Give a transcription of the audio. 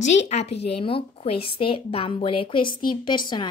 Oggi apriremo queste bambole, questi personaggi.